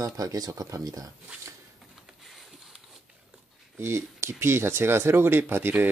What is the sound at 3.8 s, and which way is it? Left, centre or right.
Speech, right.